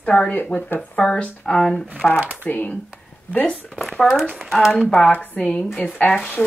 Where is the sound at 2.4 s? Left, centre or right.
Left.